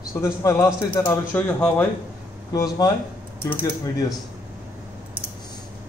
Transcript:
So this is my last stitch, then I will show you how I close my gluteus medius.